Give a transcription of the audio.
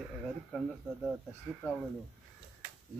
غریب کنډر ته ده تشریف راوړلو.